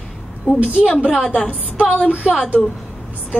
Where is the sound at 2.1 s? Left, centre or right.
Right.